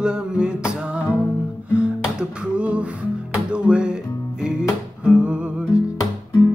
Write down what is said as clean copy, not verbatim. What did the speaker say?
Let me down, but the proof in the way it hurts.